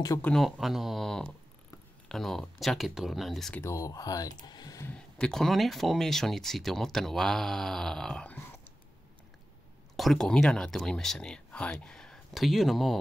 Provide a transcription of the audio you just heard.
曲のジャケットなんですけど、はい。で、このね、フォーメーションについて思ったのは、これゴミだなって思いましたね。はい。というのも、